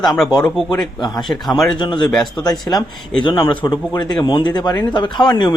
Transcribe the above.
আমরা বড় পুকুরে হাঁসের খামারের জন্য যে ব্যস্ততায় ছিলাম, এই জন্য আমরা ছোট পুকুরের দিকে মন দিতে পারিনি। তবে খাবার নিয়মিত।